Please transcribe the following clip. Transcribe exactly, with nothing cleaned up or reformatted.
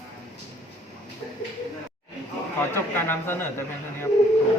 ขอจบการนำเสนอแต่เพียงเท่านี้ครับ